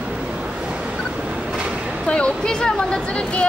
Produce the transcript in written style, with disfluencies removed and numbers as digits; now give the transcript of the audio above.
저희 official 먼저 찍을게요.